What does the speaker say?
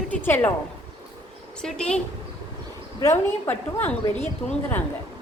சுட்டி செல்லம், சுட்டி ப்ரௌனியும் பட்டும் அங்கே வெளியே தூங்குறாங்க.